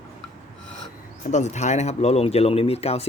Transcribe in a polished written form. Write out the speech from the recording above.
ขั้นตอนสุดท้ายนะครับเราลงจะลงด้วยมีด90